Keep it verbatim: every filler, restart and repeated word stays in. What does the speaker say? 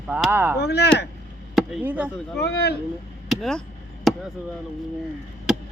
பா. போகல. என்ன? பேசுறதால.